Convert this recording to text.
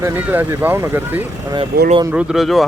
નીકળ્યા છીએ ભાવનગરથી અને બોલો અને રુદ્ર જો.